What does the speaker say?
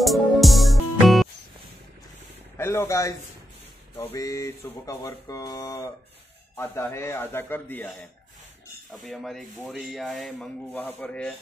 Hello guys, तो अभी सुबह का वर्क आधा है, आधा कर दिया है। अभी हमारी गोरी यहाँ है, मंगू वहाँ पर है।